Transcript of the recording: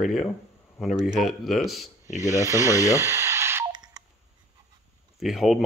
Radio. Whenever you hit this, you get FM radio. If you hold